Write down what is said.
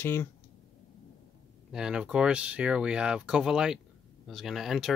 Team. And of course, here we have Kovalight, who's going to enter